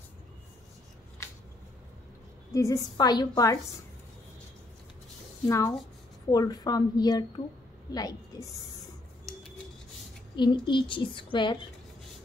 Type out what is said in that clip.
This is 5 parts. Now fold from here to like this in each square.